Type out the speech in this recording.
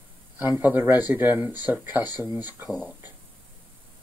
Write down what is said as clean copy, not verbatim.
And for the residents of Cassons Court.